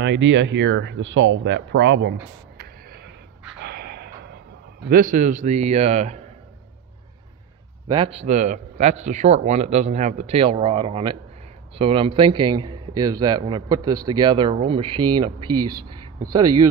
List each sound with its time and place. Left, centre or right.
0.0 s speech: right
3.6 s a sound: right
4.8 s speech: right
7.9 s a man's voice: centre